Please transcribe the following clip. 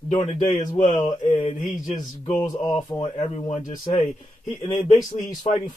during the day as well, and he just goes off on everyone. Just hey, and then basically he's fighting.